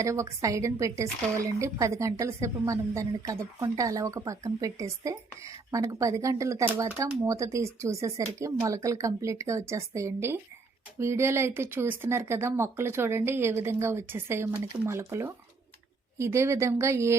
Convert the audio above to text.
ఒక సైడ్ని పెట్టేసుకోవాలండి. 10 గంటల సేపు మనం దానిని కదుపుకుంటే అలా ఒక పక్కన పెట్టేస్తే మనకు 10 గంటల తర్వాత మూత తీసి చూసేసరికి మొలకలు కంప్లీట్గా వచ్చేస్తాయండి. వీడియోలో అయితే చూస్తున్నారు కదా, మొక్కలు చూడండి ఏ విధంగా వచ్చేసాయో మనకి మొలకలు. ఇదే విధంగా ఏ